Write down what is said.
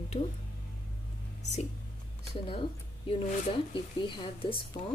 To C. So now you know that if we have this form,